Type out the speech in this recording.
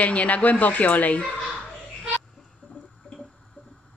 Na głęboki olej.